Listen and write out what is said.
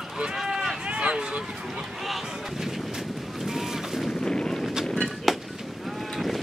Are we looking for what?